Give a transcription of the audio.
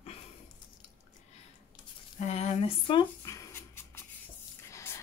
Then this one.